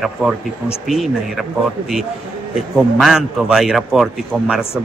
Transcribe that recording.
Rapporti con Spina, i rapporti con Mantova, i rapporti con Marzabotto.